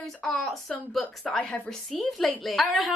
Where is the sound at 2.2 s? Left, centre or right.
Centre.